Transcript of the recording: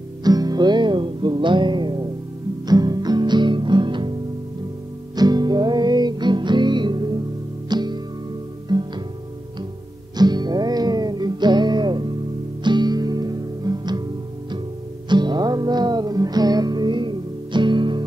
Cleanse the land. Thank you, Jesus, and your dad. I'm not unhappy.